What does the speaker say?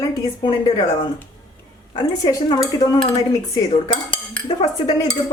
ടീസ്പൂണിന്റെ ഒരു അളവാണ്. അതിനുശേഷം നമ്മൾക്കിതൊന്ന് നന്നായിട്ട് മിക്സ് ചെയ്ത് കൊടുക്കാം. ഇത് ഫസ്റ്റ് തന്നെ.